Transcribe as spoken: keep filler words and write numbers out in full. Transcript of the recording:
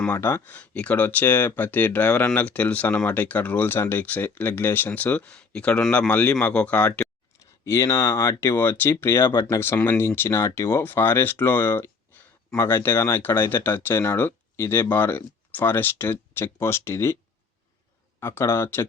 అన్నమాట. ఇక్కడ వచ్చే ప్రతి డ్రైవర్ అన్నకు తెలుసు అన్నమాట ఇక్కడ rules and regulations. ఇక్కడ ఉన్న మళ్ళీ మాకు ఒక ఆర్టీఓ, ఈయన ఆర్టీఓ వచ్చి ప్రియాపట్నంకి సంబంధించిన ఆర్టీఓ. ఫారెస్ట్లో మాకైతే కన్నా ఇక్కడైతే టచ్ అయినాడు. ఇదే bar forest check post ఇది. అక్కడ చెక్.